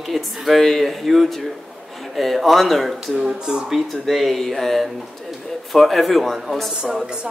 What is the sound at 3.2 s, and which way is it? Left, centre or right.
Speech, centre.